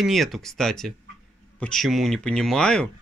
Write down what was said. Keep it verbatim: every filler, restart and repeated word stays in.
Нету, кстати. Почему, не понимаю.